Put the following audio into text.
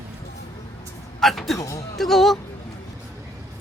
아, 뜨거워. 뜨거워?